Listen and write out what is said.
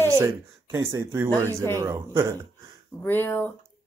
Can't say three words in a row. Real.